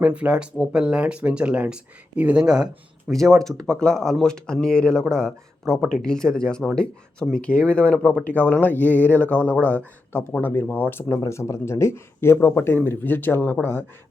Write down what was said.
Flats, open lands, venture lands, ఈ విధంగా విజయవాడ చుట్టుపక్కల ఆల్మోస్ట్ అన్ని ఏరియాలో కూడా ప్రాపర్టీ డీల్స్ అయితే చేస్తున్నామండి. సో మీకు ఏ విధమైన ప్రాపర్టీ కావాలన్నా, ఏ ఏరియాలో కావాలన్నా కూడా తప్పకుండా మీరు మా వాట్సాప్ నెంబర్కి సంప్రదించండి. ఏ ప్రాపర్టీని మీరు విజిట్ చేయాలన్నా కూడా.